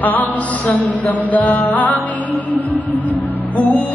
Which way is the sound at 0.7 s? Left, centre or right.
Left.